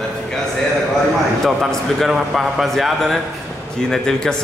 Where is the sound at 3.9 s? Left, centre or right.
Centre.